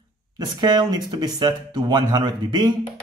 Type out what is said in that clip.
The scale needs to be set to 100 dB.